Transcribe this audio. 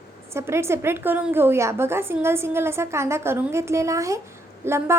Separate separate करून घेऊया. बघा, सिंगल सिंगल असा कांदा करून घेतलेला आहे. लंबा.